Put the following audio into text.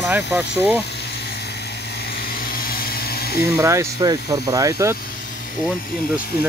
Einfach so im Reisfeld verbreitet und in